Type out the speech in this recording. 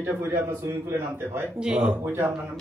এটা পরে আপনার সুইমিং পুলে নামতে হয়, ওইটা আপনার।